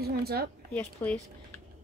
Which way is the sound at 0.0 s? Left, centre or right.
Right.